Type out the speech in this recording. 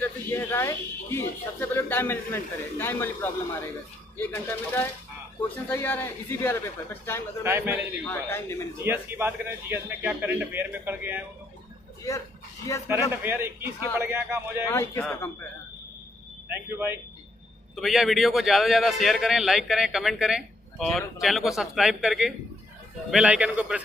तो ये राय कि सबसे पहले टाइम मैनेजमेंट करें, टाइम वाली प्रॉब्लम आ रही है, बस 1 घंटा मिल रहा है, क्वेश्चन सही आ रहे हैं, इजी भी आ रहा है पेपर, बस टाइम अगर टाइम मैनेज नहीं हो पा रहा। टाइम नहीं मैनेज। जीएस की बात करें, जीएस में क्या करंट अफेयर में पढ़ गए हैं वो? GS current affair 21 के पढ़ गया, काम हो जाएगा। हाँ, 21 का कम पे। Thank you भाई। तो भैया वीडियो को ज़्यादा से ज़्यादा शेयर करें, लाइक करें, कमेंट करें और चैनल को सब्सक्राइब करके बेल आइकन को प्रेस।